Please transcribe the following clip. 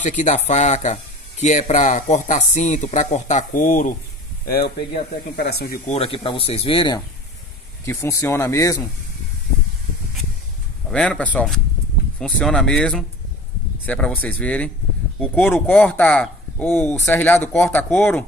Aqui da faca, que é para cortar cinto, para cortar couro. Eu peguei até aqui um pedacinho de couro aqui para vocês verem, ó, que funciona mesmo. Tá vendo, pessoal? Funciona mesmo. Isso é para vocês verem. O couro corta, o serrilhado corta couro.